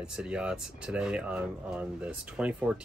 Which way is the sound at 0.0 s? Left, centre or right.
Centre.